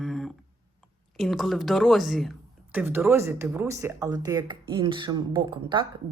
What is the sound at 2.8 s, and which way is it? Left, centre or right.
Speech, right.